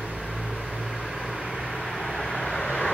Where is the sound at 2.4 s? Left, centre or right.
Centre.